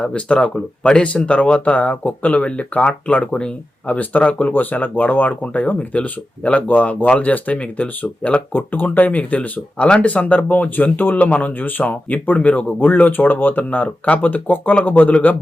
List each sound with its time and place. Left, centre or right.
0.0 s speech: left
8.5 s speech: left